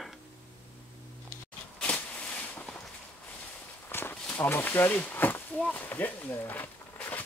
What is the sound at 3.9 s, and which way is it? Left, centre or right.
Walk, left.